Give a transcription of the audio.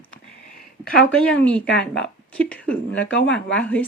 เขาก็ยังมีการแบบคิดถึงแล้วก็หวังว่าเฮ้ย